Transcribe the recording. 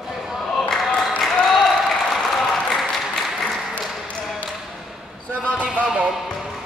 雙方天花網。